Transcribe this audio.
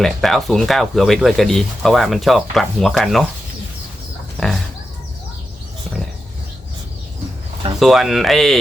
แหละแต่เอา09เผื่อไว้ด้วยก็ดี เพราะว่ามันชอบกลับหัวกันเนาะ นั่นแหละ ส่วนไอ้